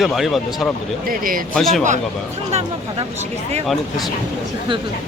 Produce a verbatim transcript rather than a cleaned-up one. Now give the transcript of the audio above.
많이 받는 사람들이요? 네네. 관심이 많은가 봐요. 상담 한번 받아보시겠어요? 아니, 됐습니다.